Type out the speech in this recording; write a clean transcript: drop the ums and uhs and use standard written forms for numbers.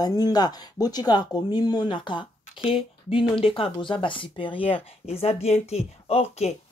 Baninga, botikaka komimonaka ke bino nde kaka boza basupérieur, eza bien te. Or ke.